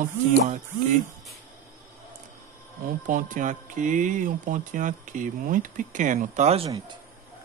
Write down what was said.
Pontinho aqui, um pontinho aqui e um pontinho aqui. Muito pequeno, tá, gente?